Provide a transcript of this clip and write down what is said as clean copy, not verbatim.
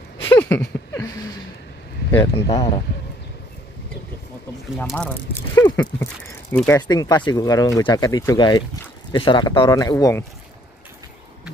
Kayak tentara. Jaket motor penyamaran. Nggo casting pas iku karo nggo jaket ijo kae. Wis ora ketara nek wong.